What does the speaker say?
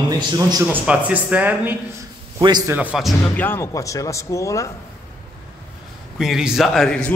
Non ci sono spazi esterni. Questo è l'affaccio che abbiamo, qua c'è la scuola, quindi risulta.